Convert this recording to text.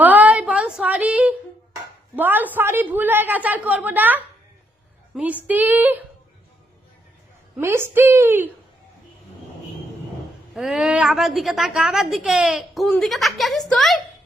ওই বল সরি, বল সরি, ভুল হয়ে গেছে, আর করবো না। মিষ্টি, মিষ্টি, এই আমার দিকে তাকা, আমার দিকে, কোন দিকে তাকিয়ে আছিস তুই?